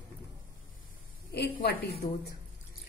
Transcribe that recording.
1 वाटी दूध.